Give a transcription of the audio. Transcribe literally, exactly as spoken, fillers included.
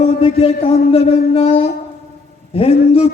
দিকে কান দেবেন না। হিন্দু।